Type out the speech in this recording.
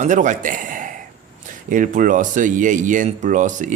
무한대로 갈 때 1 플러스 2의 2n 플러스.